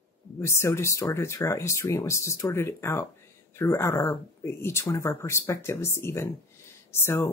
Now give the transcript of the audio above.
It was so distorted throughout history. It was distorted out throughout each one of our perspectives even. So.